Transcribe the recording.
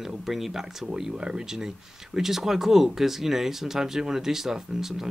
It will bring you back to what you were originally, which is quite cool because, you know, sometimes you don't want to do stuff and sometimes